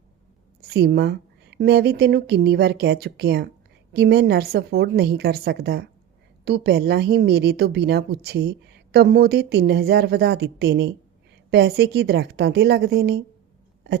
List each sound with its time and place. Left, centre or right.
0.7 s a woman's voice: right